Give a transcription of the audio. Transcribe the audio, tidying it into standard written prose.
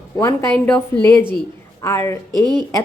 One kind of lazy. আর এই।